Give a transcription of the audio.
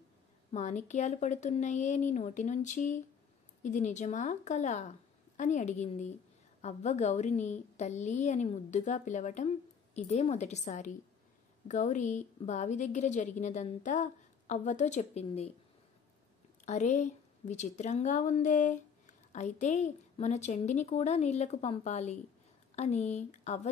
మాణిక్యాలు పడుతున్నాయే నీ నోటి నుంచి, ఇది నిజమా కలా అని అడిగింది. అవ్వ గౌరిని తల్లి అని ముద్దుగా పిలవటం ఇదే మొదటిసారి. గౌరి బావి దగ్గర జరిగినదంతా అవ్వతో చెప్పింది. అరే, విచిత్రంగా ఉందే, అయితే మన చండిని కూడా నీళ్లకు పంపాలి అని అవ్వ.